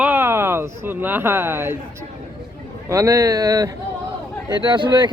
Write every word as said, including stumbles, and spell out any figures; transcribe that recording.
Wow, so nice. মানে আহ, এটা আসলে।